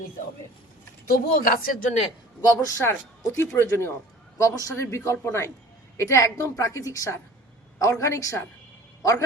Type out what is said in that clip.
নিতে হবে। তবুও গাছের জন্য গোবর সার অতি প্রয়োজনীয়। গোবর সারের বিকল্প নাই। এটা একদম প্রাকৃতিক সার, অর্গানিক সার।